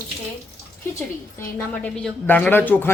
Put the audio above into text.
છે ખીચડી, તો એના માટે બીજો ડાંગડા ચોખા.